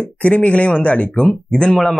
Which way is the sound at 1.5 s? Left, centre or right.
Centre.